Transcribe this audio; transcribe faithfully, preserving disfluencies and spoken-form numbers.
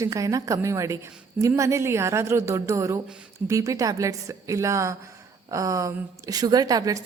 ಮೆಣಸಿನ್ಕಾಯಿನ ಕಮ್ಮಿ ಮಾಡಿ. ನಿಮ್ಮ ಮನೇಲಿ ಯಾರಾದರೂ ದೊಡ್ಡವರು B P tablets ಇಲ್ಲ ಶುಗರ್ ಟ್ಯಾಬ್ಲೆಟ್ಸ್.